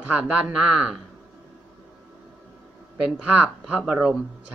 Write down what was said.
ทานด้านหน้า เป็นภาพพระบรมฉ